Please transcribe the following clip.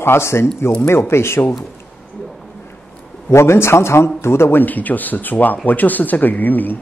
华神有没有被羞辱？我们常常读的问题就是：主啊，我就是这个渔民。